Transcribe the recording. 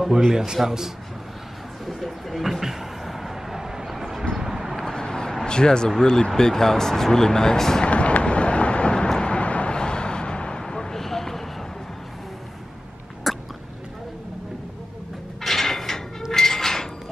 Julia's house. She has a really big house. It's really nice.